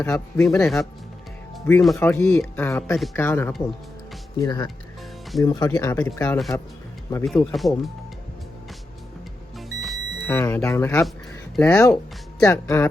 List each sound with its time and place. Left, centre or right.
0.0 s speech: centre
0.6 s speech: centre
9.6 s music: centre
10.2 s speech: centre